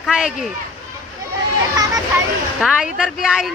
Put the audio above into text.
खाएगी? हाँ, इधर भी आई.